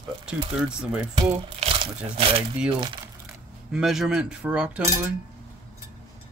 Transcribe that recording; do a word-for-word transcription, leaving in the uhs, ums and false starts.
About two-thirds of the way full, which is the ideal measurement for rock tumbling.